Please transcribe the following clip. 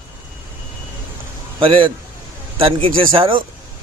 తనిఖీ చేశారు.